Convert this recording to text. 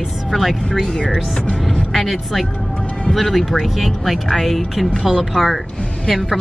For like 3 years, and it's like literally breaking. Like I can pull apart him from